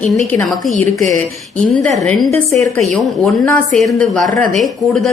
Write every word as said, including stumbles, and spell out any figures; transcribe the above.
இன்னைக்கு நமக்கு இருக்கு. இந்த ரெண்டு சேர்க்கையும் ஒன்னா சேர்ந்து வர்றதே கூடுதல்.